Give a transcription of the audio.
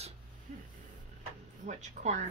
Which corner?